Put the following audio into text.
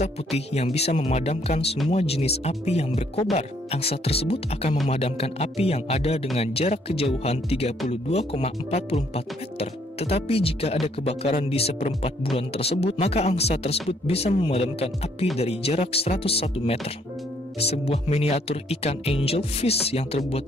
Putih yang bisa memadamkan semua jenis api yang berkobar. Angsa tersebut akan memadamkan api yang ada dengan jarak kejauhan 32,44 meter. Tetapi jika ada kebakaran di seperempat bulan tersebut, maka angsa tersebut bisa memadamkan api dari jarak 101 meter. Sebuah miniatur ikan angelfish yang terbuat